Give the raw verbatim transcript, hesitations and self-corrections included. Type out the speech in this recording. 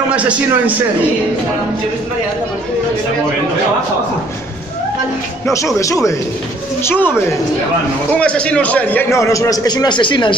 Un asesino en serie. No, sube, sube. Sube. Un asesino en serie. No, no es una, es una asesina en